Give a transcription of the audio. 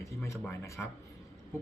ที่ไม่สบายนะครับ